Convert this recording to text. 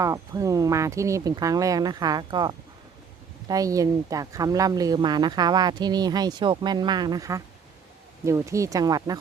เพิ่งมาที่นี่เป็นครั้งแรกนะคะ ก็ได้ยินจากคำล่ำลือมานะคะ ว่าที่นี่ให้โชคแม่นมากนะคะ อยู่ที่จังหวัดน